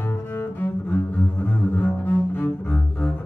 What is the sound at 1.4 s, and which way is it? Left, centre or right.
Double bass, left.